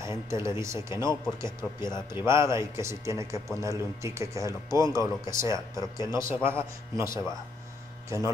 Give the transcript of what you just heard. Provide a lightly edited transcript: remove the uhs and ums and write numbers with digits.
Gente le dice que no porque es propiedad privada y que si tiene que ponerle un ticket que se lo ponga o lo que sea, pero que no se baja, no se baja. Que no.